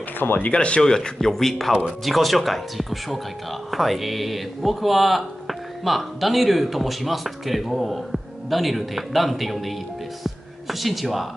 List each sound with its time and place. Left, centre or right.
0.5 s speech: left
0.8 s speech: centre
1.1 s speech: centre
10.2 s music: centre